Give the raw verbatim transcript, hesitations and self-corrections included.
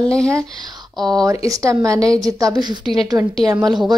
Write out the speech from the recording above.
हैं। और इस टाइम मैंने जितना भी फिफ्टीन या twenty M L होगा।